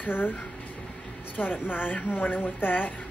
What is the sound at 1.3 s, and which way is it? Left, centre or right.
Speech, left.